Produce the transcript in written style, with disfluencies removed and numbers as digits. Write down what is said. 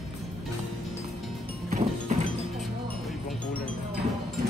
Ibang kulay.